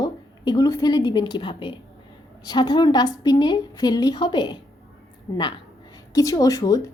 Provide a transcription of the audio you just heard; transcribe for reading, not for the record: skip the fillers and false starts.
এগুলো ফেলে দিবেন কিভাবে? সাধারণ ডাস্টবিনে ফেললেই হবে না। কিছু ওষুধ।